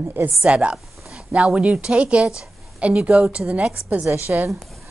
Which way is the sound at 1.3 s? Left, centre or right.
Centre.